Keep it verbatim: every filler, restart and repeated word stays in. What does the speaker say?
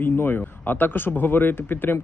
Війною, а також обговорити підтримку.